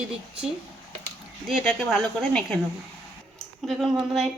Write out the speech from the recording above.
দিচ্ছি, দিয়ে এটাকে ভালো করে মেখে নেব। দেখুন বন্ধুরা, আমি